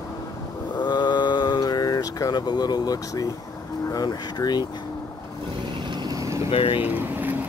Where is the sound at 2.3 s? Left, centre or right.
Left.